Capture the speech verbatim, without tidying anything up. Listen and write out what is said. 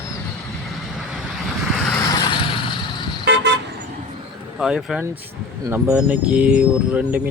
Hi friends, நம்ம இன்னைக்கு ஒரு ரெண்டு மீன்.